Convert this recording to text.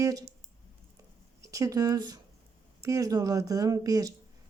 1 2 düz, bir doladım, 1.